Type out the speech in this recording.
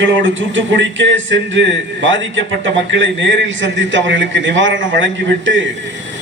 தூத்துக்குடிக்கே சென்று பாதிக்கப்பட்ட மக்களை நேரில் சந்தித்து அவர்களுக்கு நிவாரணம் வழங்கிவிட்டு.